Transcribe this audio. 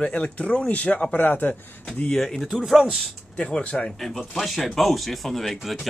Elektronische apparaten die in de Tour de France tegenwoordig zijn. En wat was jij boos, hè, van de week dat ik